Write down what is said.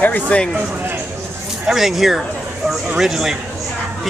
Everything here originally.